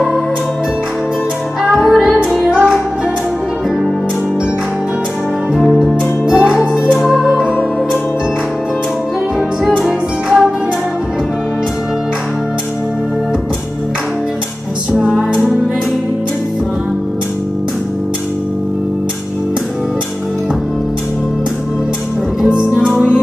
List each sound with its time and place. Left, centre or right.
1.6 s music: centre
5.5 s music: centre
9.8 s music: centre
14.9 s music: centre
22.5 s music: centre